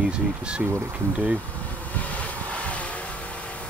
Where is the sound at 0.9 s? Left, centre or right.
Right.